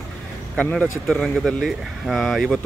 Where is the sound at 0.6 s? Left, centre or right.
Centre.